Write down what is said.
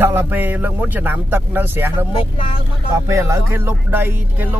ដល់ពេលលើកមុនចំណាំទឹកនៅស្រះនៅមុខដល់ពេលឥឡូវគេលុបដីគេលុប។